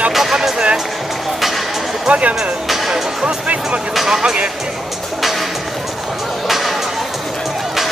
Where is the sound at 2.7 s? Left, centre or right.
Centre.